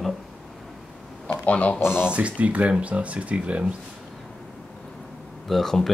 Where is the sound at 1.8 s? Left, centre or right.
Left.